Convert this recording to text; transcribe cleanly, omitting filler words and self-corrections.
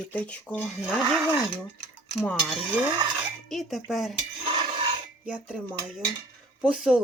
Ситечко, надіваю марлю і тепер я тримаю. Посолила.